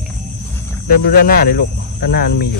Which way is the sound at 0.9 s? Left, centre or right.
Left.